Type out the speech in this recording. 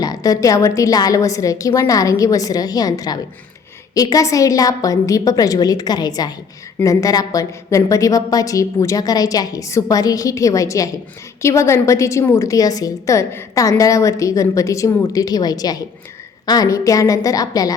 तर त्यावरती लाल वस्त्र किंवा नारंगी वस्त्र हे अंथरावे. एका साईडला आपण दीप प्रज्वलित करायचा आहे. नंतर आपण गणपती बाप्पाची पूजा करायची आहे. सुपारीही ठेवायची आहे किंवा गणपतीची मूर्ती असेल तर तांदळावरती गणपतीची मूर्ती ठेवायची आहे. आणि त्यानंतर आपल्याला.